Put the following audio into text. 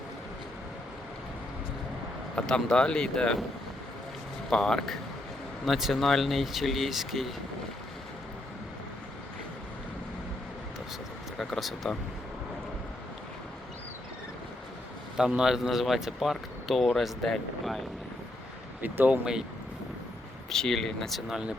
А там далі йде парк національний чилійський. То все тут така красота. Там називається парк Торрес дель Пайне. Відомий в Чилі національний.